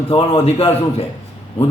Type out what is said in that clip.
થવાનો અધિકાર શું છે? હું